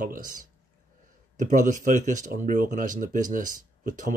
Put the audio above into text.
Thomas. The brothers focused on reorganising the business, with Thomas.